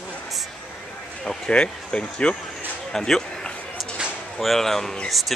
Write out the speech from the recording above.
Okay, thank you. And you? Well, I'm Steve.